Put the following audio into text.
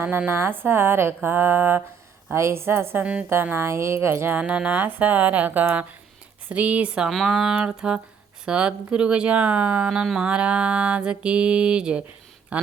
गजाननासारखा, ऐसा संत नाही गजाननासारखा. श्री समर्थ सद्गुरु गजानन महाराज की जय.